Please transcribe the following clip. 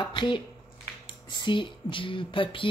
Après, c'est du papier.